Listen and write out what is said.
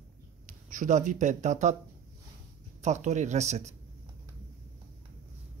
Şurada Wipe Data Factory Reset.